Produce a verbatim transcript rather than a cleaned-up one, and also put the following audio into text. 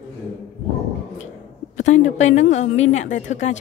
ប៉ុន្តែនៅពេលហ្នឹងមានអ្នកដែលធ្វើការ។